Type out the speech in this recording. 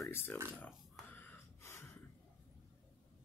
Pretty soon, though.